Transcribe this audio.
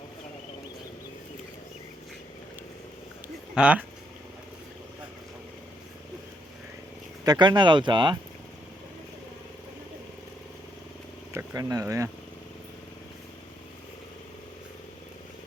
हा, तकडना जाऊचा, तकडना जाऊया.